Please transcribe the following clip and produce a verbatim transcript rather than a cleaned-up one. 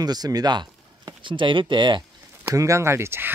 듣습니다. 진짜 이럴 때 건강관리 잘.